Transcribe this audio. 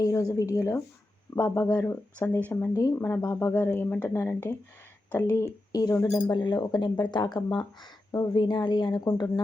ఈరోజు వీడియోలో బాబాగారు సందేశం అండి. మన బాబాగారు ఏమంటున్నారంటే, తల్లి ఈ రెండు నెంబర్లలో ఒక నెంబర్ తాకమ్మ, నువ్వు వినాలి అనుకుంటున్నా.